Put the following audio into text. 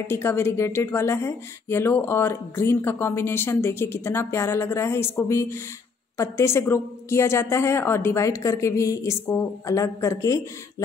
टीका वेरीगेटेड वाला है, येलो और ग्रीन का कॉम्बिनेशन देखिए कितना प्यारा लग रहा है। इसको भी पत्ते से ग्रो किया जाता है और डिवाइड करके भी इसको अलग करके।